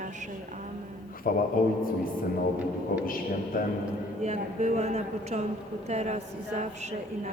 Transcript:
Naszej. Amen. Chwała Ojcu i Synowi, i Duchowi Świętemu. Jak była na początku, teraz i zawsze, i na